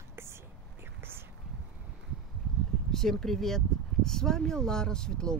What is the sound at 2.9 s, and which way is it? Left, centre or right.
Speech, centre.